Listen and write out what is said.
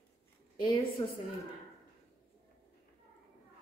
Es sostenible.